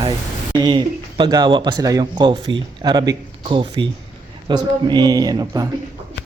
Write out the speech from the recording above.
May paggawa pa sila yung coffee, Arabic coffee. Tapos may ano pa.